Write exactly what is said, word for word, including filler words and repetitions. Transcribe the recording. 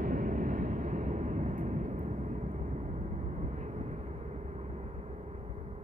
(no speech)